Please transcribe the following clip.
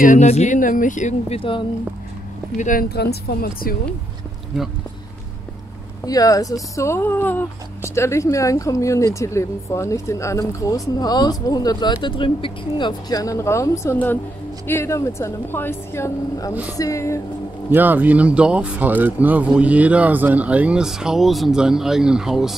Die Energie nämlich irgendwie dann wieder in Transformation. Ja. Ja, also so stelle ich mir ein Community-Leben vor. Nicht in einem großen Haus, wo 100 Leute drin picken auf kleinen Raum, sondern jeder mit seinem Häuschen am See. Ja, wie in einem Dorf halt, ne, wo jeder sein eigenes Haus und seinen eigenen Haus.